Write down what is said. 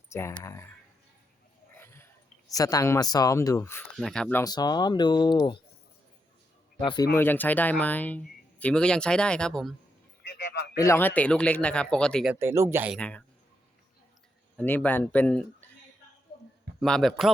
จ้า สตังค์มาซ้อมดูนะครับ ลองซ้อมดู ว่าฝีมือยังใช้ได้ไหมฝีมือก็ยังใช้ได้ครับผม นี่ลองให้เตะลูกเล็กนะครับ ปกติก็เตะลูกใหญ่นะครับ อันนี้มันเป็น มาแบบครอบ